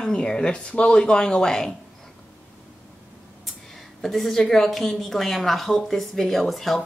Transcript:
Here. They're slowly going away. But this is your girl Candee Glam, and I hope this video was helpful.